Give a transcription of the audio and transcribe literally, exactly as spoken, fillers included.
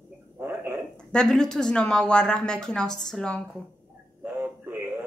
በብሉቱዝ ነው ማዋራህ መኪና ውስጥ ስለሆንኩ። Okay.